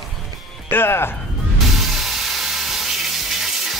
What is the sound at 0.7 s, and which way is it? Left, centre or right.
Speech, left.